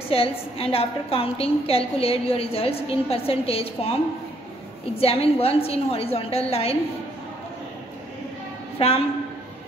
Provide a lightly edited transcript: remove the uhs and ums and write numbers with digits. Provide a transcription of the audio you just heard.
Cells and after counting calculate your results in percentage form. Examine once in horizontal line from.